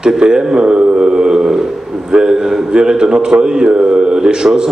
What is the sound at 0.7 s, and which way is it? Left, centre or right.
Mantra, right.